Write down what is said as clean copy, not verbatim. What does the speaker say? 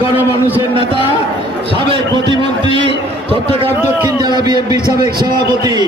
গণমানুষের নেতা, সাবেক প্রতিমন্ত্রী, চট্টগ্রাম দক্ষিণ জেলা বিএনপির সাবেক সভাপতি।